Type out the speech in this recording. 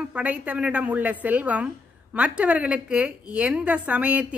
படைத்தவனிடம் உள்ள செல்வம் மற்றவர்களுக்கு எந்த சமயத்தில்.